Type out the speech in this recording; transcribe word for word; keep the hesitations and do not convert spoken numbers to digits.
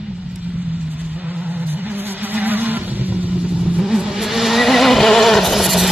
(no speech)